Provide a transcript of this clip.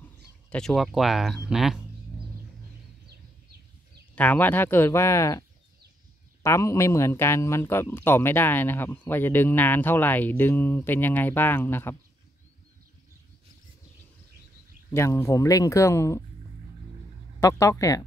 จะชัวร์กว่านะ ถามว่าถ้าเกิดว่า ปั๊มไม่เหมือนกันมันก็ตอบไม่ได้นะครับ ว่าจะดึงนานเท่าไหร่ดึงเป็นยังไงบ้างนะครับ อย่างผมเร่งเครื่อง ต๊อกต๊อกเนี่ย